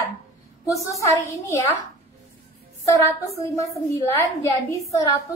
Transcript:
Khusus hari ini ya, 159 jadi 100.